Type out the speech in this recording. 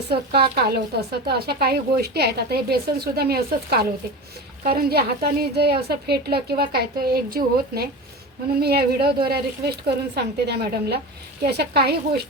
असं का कालवतं असं? तर अशा काही गोष्टी आहेत. आता हे बेसनसुद्धा मी असंच कालवते, कारण जे हाताने जे असं फेटलं किंवा काय तर एकजीव होत नाही. म्हणून मी या व्हिडिओद्वारे रिक्वेस्ट करून सांगते त्या मॅडमला की अशा काही गोष्टी.